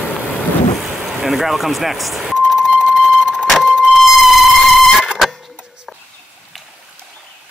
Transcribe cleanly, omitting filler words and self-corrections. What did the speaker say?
And the gravel comes next.